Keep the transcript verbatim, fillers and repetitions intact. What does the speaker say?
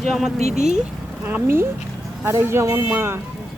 যে আমার দিদি, আমি আর এই যে আমার মা।